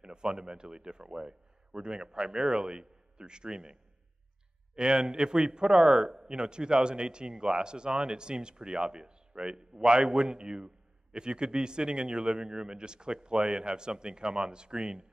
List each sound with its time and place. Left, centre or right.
0.0 s a man's voice: right
4.7 s a man's voice: right